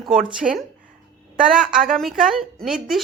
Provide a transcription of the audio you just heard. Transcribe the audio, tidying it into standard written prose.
করছেন, তারা আগামীকাল নির্দিষ্ট।